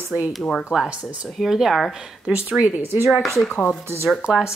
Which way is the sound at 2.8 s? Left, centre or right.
Right.